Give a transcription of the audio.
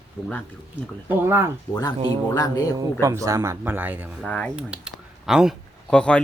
วงล่างติอิหยังก็เลย โปงล่าง โบล่างตีโบล่างเด้ครู ความสามารถมาหลายแต่ว่า หลายหน่อย เอาค่อยๆ